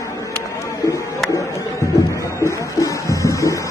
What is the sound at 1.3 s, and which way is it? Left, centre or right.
Music, left.